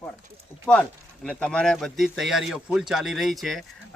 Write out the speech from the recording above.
ઉપર. અને તમારે બધી તૈયારીઓ ફૂલ ચાલી રહી છે.